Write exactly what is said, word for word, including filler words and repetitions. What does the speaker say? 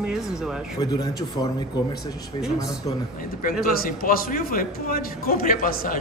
Meses, eu acho. Foi durante o Fórum E-Commerce, a gente fez a maratona. Ainda perguntou Exato. Assim: "Posso ir?" Eu falei: "Pode." Comprei a passagem.